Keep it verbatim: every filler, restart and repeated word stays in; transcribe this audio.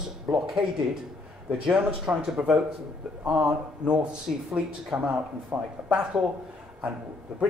Blockaded, the Germans trying to provoke our North Sea fleet to come out and fight a battle, and the British.